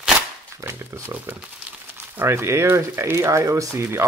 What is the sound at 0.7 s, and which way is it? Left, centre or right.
Speech, right.